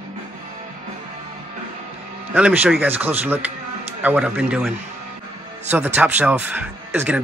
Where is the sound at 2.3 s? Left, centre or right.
Centre.